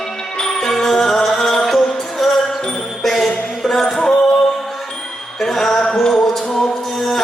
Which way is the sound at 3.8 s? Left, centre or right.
Centre.